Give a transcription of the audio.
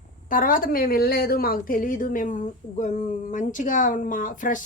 తర్వాత మేము వెళ్ళలేదు, మాకు తెలియదు, మేము మంచిగా మా ఫ్రెష్.